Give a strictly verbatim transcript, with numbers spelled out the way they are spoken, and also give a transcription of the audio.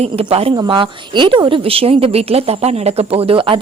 இங்க பாருங்கம்மா, ஏதோ ஒரு விஷயம் இந்த வீட்டுல தப்பா நடக்க போகுது. அது.